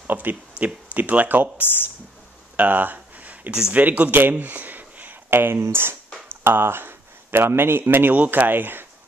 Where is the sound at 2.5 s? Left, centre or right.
Right.